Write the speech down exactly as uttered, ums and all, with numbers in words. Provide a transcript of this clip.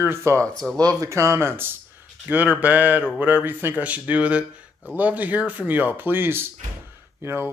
Your thoughts. I love the comments, good or bad, or whatever you think I should do with it. I love to hear from y'all. Please, you know,